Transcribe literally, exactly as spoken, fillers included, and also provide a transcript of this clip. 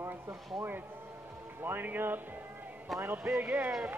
Some points. Lining up. Final big air.